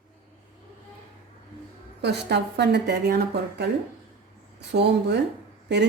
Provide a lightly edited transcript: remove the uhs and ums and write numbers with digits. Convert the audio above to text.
இப்போ ஸ்டஃப் பண்ண தேவையான பொருட்கள்: சோம்பு,